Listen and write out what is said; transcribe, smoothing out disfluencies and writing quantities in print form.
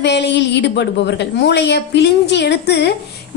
வேலையில் ஈடுபடுபவர்கள், மூளையை பிழிஞ்சு எடுத்து.